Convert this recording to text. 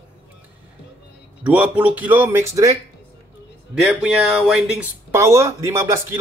20 kilo max drag. Dia punya winding power 15 kilo.